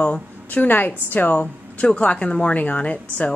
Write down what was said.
2 nights till 2 o'clock in the morning on it. So.